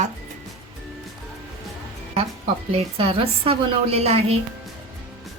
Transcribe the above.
पापलेटचा रस्सा बनवलेला आहे.